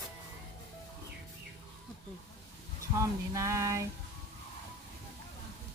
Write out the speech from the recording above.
Chom rinai.